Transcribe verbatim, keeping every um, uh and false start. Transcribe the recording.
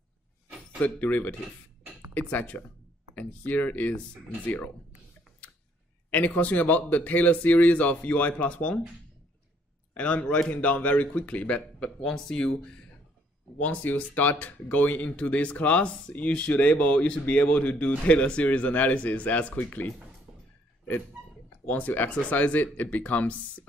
Third derivative, et cetera. And here is zero. Any question about the Taylor series of U I plus one? And I'm writing down very quickly, but, but once you once you start going into this class, you should able you should be able to do Taylor series analysis as quickly. It once you exercise it, it becomes